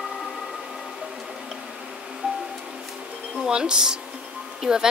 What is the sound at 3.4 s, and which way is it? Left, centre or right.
Speech, centre.